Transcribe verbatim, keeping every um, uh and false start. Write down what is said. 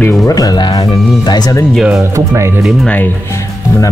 Điều rất là lạ, nhưng tại sao đến giờ phút này, thời điểm này?